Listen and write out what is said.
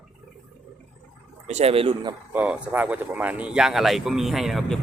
ไม่ใช่วัยรุ่นครับ ก็สภาพก็จะประมาณนี้ยางอะไรก็มีให้นะครับ